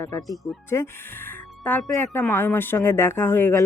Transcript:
কাটাকাটি করছে। তারপরে একটা মামিমার সঙ্গে দেখা হয়ে গেল।